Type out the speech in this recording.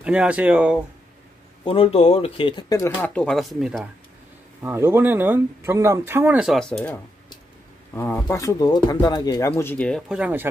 안녕하세요. 오늘도 이렇게 택배를 하나 또 받았습니다. 요번에는 경남 창원에서 왔어요. 박스도 단단하게 야무지게 포장을 잘.